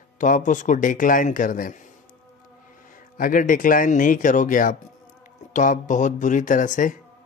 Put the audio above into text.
तो आप उसको डिक्लाइन कर दें। अगर डिक्लाइन नहीं करोगे आप तो आप बहुत बुरी तरह से।